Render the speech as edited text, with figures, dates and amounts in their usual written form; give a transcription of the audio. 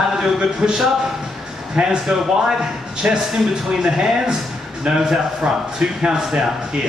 How to do a good push-up. Hands go wide, chest in between the hands, nose out front. 2 counts down here.